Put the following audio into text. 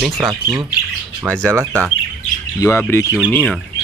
Bem fraquinho, mas ela tá. E eu abri aqui o ninho, ó.